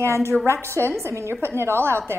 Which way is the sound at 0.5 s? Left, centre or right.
Right.